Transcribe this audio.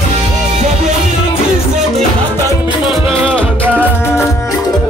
(no speech)